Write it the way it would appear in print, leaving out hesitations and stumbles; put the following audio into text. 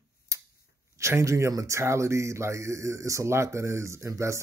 Changing your mentality, like it's a lot that is invested.